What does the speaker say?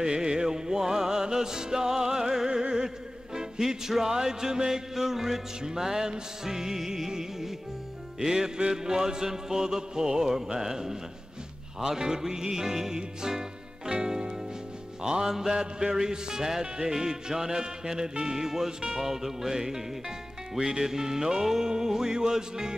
Marijuana start. He tried to make the rich man see. If it wasn't for the poor man, how could we eat? On that very sad day, John F. Kennedy was called away. We didn't know he was leaving.